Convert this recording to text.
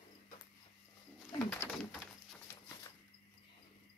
Thank you.